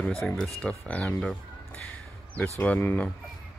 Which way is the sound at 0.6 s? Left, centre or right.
Centre.